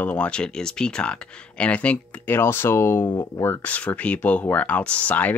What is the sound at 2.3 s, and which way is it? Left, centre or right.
Speech, left.